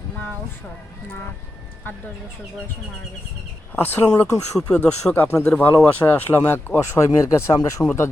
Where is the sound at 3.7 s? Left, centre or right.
Left.